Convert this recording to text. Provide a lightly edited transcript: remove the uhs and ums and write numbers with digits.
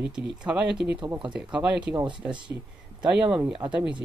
り切り、輝に友風、輝が押し出し、大奄美、熱海富士。